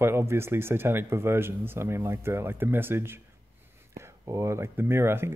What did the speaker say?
Quite obviously satanic perversions. I mean, like the Message, or like the Mirror. I think.